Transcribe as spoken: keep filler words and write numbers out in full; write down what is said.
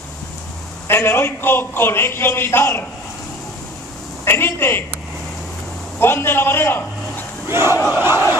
Del heroico Colegio Militar. Teniente Juan de la Barrera.